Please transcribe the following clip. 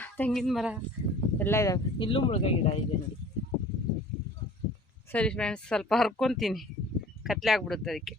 ತೆಂಗಿನ ಮರ ಎಲ್ಲ ಇದಾವೆ. ಇಲ್ಲೂ ಮುಳುಗ ಗಿಡ ಇದೆ ನೋಡಿ. ಸರಿ ಫ್ರೆಂಡ್ಸ್, ಸ್ವಲ್ಪ ಹರ್ಕೊತೀನಿ, ಕತ್ಲೆ ಆಗ್ಬಿಡುತ್ತೆ ಅದಕ್ಕೆ.